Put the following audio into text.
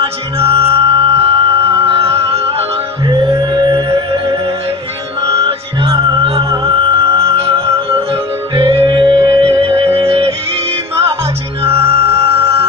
Imagina, imagina, imagina.